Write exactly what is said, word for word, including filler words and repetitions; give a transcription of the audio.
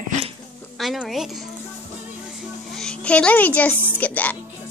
I know, right? Okay, let me just skip that.